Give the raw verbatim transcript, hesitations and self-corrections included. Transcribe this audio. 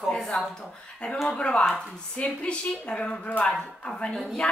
Esatto, li abbiamo provati semplici, li abbiamo provati a vaniglia.